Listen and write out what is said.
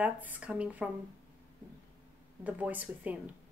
That's coming from the voice within.